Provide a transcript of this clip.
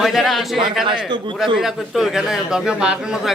মহিলারা আসে এখানে ঘোরাফেরা করতো, এখানে দরকার পার্কের মতো।